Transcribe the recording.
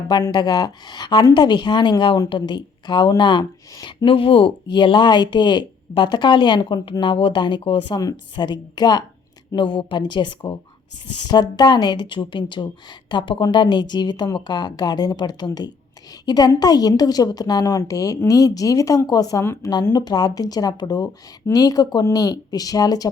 బండగా అందవిహానంగా ఉంటుంది. కావున నువ్వు ఎలా అయితే బతకాలి అనుకుంటున్నావో దానికోసం సరిగ్గా నువ్వు పనిచేసుకో, శ్రద్ధ అనేది చూపించు. తప్పకుండా నీ జీవితం ఒక గాడిన పడుతుంది. ఇదంతా ఎందుకు చెబుతున్నాను అంటే, నీ జీవితం కోసం నన్ను ప్రార్థించినప్పుడు నీకు కొన్ని విషయాలు.